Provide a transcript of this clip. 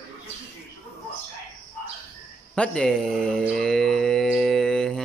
Not there.